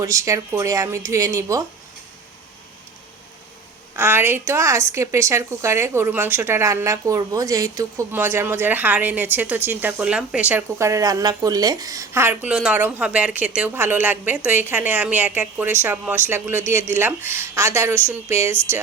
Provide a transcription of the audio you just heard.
পরিষ্কার করে আমি ধুয়ে নিব। আর এই তো আজকে প্রেশার কুকারে গরু মাংসটা রান্না করব, যেহেতু খুব মজার মজার হাড় এনেছে, তো চিন্তা করলাম প্রেশার কুকারে রান্না করলে হাড়গুলো নরম হবে আর খেতেও ভালো লাগবে। তো এখানে আমি এক এক করে সব মশলাগুলো দিয়ে দিলাম, আদা রসুন পেস্ট,